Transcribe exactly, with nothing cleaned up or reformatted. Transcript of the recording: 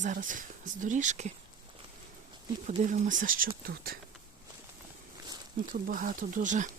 Зараз з доріжки і подивимося, що тут. Ну, тут багато дуже.